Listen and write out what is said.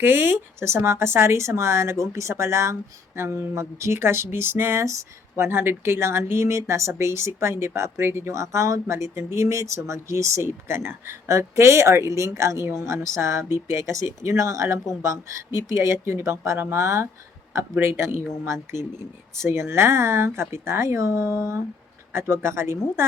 Okay? So sa mga kasari, sa mga nag-uumpisa pa lang ng mag-GCash business, 100K lang ang limit, nasa basic pa, hindi pa upgraded yung account, maliit yung limit, so mag-GSave ka na. Okay? Or i-link ang iyong ano sa BPI kasi yun lang ang alam kong bank, BPI at Unibank para ma-upgrade ang iyong monthly limit. So yun lang, kape tayo. At huwag kakalimutan.